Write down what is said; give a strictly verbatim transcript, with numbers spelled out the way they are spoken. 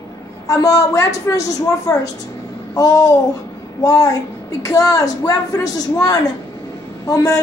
I'm uh, we have to finish this one first. Oh, why? Because we have to finish this one. Oh man.